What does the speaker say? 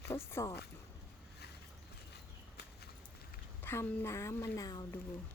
ทดสอบ ทำน้ำมะนาวดู